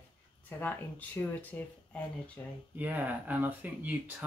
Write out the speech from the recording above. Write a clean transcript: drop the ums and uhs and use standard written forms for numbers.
to that intuitive energy. Yeah, and I think you